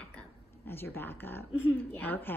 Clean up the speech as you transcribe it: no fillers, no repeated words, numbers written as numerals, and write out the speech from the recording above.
As your backup. Yeah. Okay.